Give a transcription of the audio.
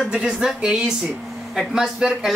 This is the AEC, atmospheric.